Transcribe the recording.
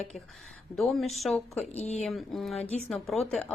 Домішок і дійсно проти.